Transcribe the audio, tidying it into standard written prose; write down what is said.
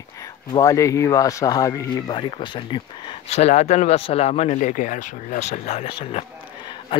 वालिहि व सहाबिही बारिक वसल्लम। सलातन व सलामन अलैका या रसूलुल्लाह सल्लल्लाहु अलैहि वसल्लम।